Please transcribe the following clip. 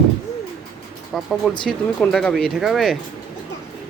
পাপা বলছি তুমি কোনটা খাবে? এটা খাবে?